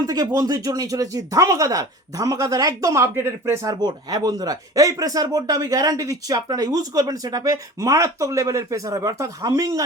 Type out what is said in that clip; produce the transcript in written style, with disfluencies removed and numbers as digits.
থেকে বন্ধুর জন্য নিয়ে চলেছি ধামাকাদার ধামাকাদার একদম updated pressure board. হ্যাঁ বন্ধুরা, এই প্রেসার বোর্ডটা আমি গ্যারান্টি দিচ্ছি, আপনারা ইউজ করবেন সেটাতে মারাত্মক লেভেলের প্রেসার হবে, অর্থাৎ হামিং।